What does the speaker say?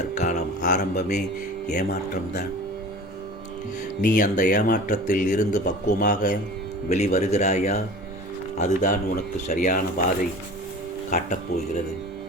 அதற்கான ஆரம்பமே ஏமாற்றம்தான். நீ அந்த ஏமாற்றத்தில் இருந்து பக்குவமாக வெளிவருகிறாயா? அதுதான் உனக்கு சரியான பாதை காட்டப்போகிறது.